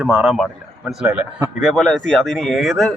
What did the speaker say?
മാറാൻ പാടില്ല, മനസ്സിലായില്ലേ? ഇതേപോലെ അതിനി ഏത്